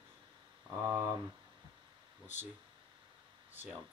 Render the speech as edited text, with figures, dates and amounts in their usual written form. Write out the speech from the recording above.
We'll see. See how.